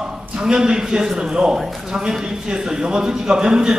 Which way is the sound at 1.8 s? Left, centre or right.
Centre.